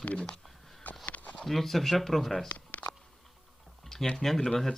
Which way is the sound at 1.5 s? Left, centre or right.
Centre.